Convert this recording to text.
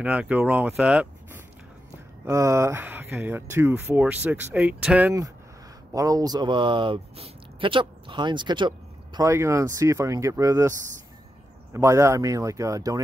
Cannot go wrong with that. Okay, got 2, 4, 6, 8, 10 bottles of ketchup, Heinz ketchup. Probably gonna see if I can get rid of this. And by that I mean like donate.